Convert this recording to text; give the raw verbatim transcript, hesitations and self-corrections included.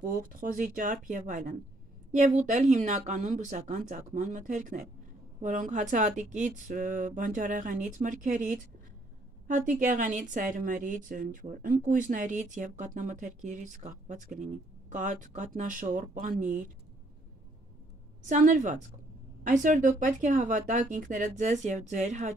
ուղտ, խոզի ճարպ եւ այլն։ Եվ ուտել հիմնականում բուսական ծագման մթերքներ, որոնք հացահատիկից, բանջարեղենից, մրգերից, հատիկեղենից, սերմերից, ինչ որ ընկույզներից եւ կաթնամթերքներից կախված կլինի։ Կաթ, կաթնաշոռ, պանիր։ Սանրվածք։ Այսօր դուք պետք է հավատաք ինքներդ ձեզ եւ ձեր։